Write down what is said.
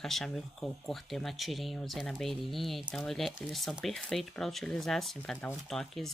Cachamil que eu cortei uma tirinha, usei na beirinha. Então, eles são perfeitos para utilizar assim, para dar um toquezinho.